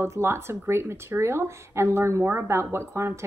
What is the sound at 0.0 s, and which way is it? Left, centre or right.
Speech, right.